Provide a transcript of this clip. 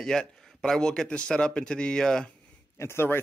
Yet, but I will get this set up into the right.